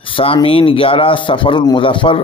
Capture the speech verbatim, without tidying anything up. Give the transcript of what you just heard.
सामीन, ग्यारह सफ़रुल मुज़फ़्फ़र।